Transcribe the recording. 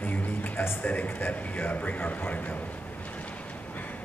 Unique aesthetic that we bring our product out with.